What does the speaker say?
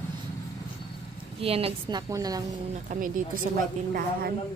Yan, nag-snack muna lang muna kami dito sa may tindahan.